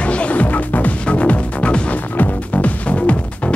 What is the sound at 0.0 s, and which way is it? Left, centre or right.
Music, left.